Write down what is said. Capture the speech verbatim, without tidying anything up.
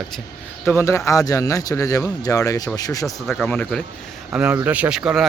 লাগছে। তো বন্ধুরা, আজ আর না, চলে যাব। যাওয়ার আগে সবার সুস্বাস্থ্যতা কামনা করে আমি আমার ভিডিও শেষ করার।